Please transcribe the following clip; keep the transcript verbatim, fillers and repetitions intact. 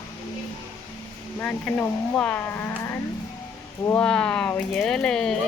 บ้านขนมหวาน ว้าว เยอะเลย